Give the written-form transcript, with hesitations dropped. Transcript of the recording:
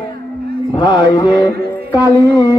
ভাই রে কালী।